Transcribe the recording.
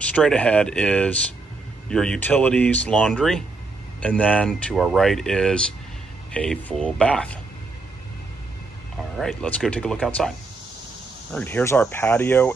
Straight ahead is your utilities, laundry, and then to our right is a full bath. All right, let's go take a look outside. All right, here's our patio